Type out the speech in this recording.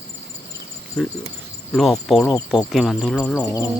Lub hauv paus, lub hauv paus kiag mas ntug loj loj.